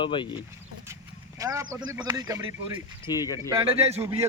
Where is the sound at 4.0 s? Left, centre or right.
Centre.